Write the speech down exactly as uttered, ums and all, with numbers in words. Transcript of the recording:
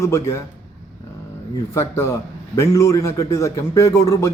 ಬಗ್ಗೆ, ಇನ್ಫ್ಯಾಕ್ಟ್ ಬೆಂಗಳೂರಿನ ಕಟ್ಟಿದ ಕೆಂಪೇಗೌಡರ ಬಗ್ಗೆ.